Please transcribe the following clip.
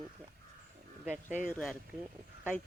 വിഷം ഏറുകാർക്ക്.